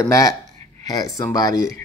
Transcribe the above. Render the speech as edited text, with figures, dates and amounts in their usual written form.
Matt had somebody.